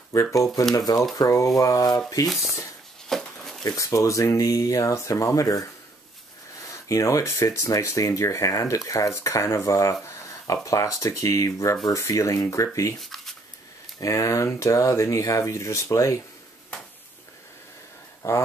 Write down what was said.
Rip open the Velcro piece, exposing the thermometer. You know, it fits nicely into your hand. It has kind of a plasticky rubber feeling grippy. And then you have your display.